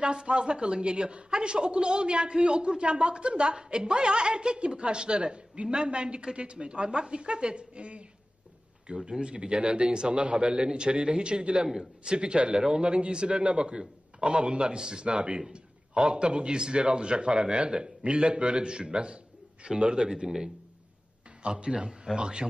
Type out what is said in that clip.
Biraz fazla kalın geliyor. Hani şu okulu olmayan köyü okurken baktım da bayağı erkek gibi kaşları. Bilmem, ben dikkat etmedim. Ay bak dikkat et. Gördüğünüz gibi genelde insanlar haberlerin içeriğiyle hiç ilgilenmiyor. Spikerlere, onların giysilerine bakıyor. Ama bunlar istisna değil. Halkta bu giysileri alacak para nerede? Millet böyle düşünmez. Şunları da bir dinleyin. Abdülham, akşam.